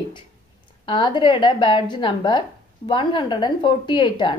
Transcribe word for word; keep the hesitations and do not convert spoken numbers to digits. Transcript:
ആതിരയുടെ badge number one hundred and forty eight ആണ്.